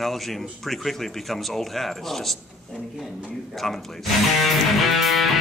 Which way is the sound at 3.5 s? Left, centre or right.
Centre.